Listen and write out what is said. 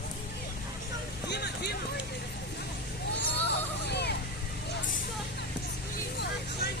Дима, Дима!